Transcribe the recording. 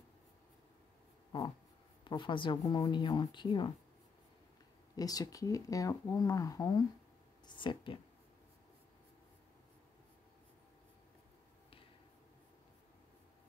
Ó, vou fazer alguma união aqui, ó. Este aqui é o marrom sépia.